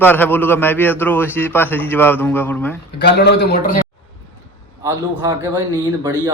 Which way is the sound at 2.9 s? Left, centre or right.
Left.